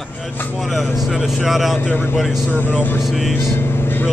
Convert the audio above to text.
I just want to send a shout out to everybody serving overseas.